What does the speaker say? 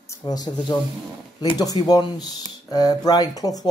What else have they done? Lee Duffy ones, Brian Clough.